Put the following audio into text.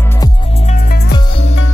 (no speech)